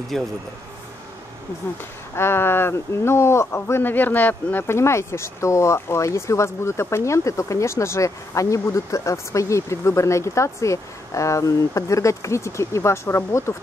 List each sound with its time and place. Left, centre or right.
0.1 s speech: centre
2.1 s speech: left
4.6 s speech: left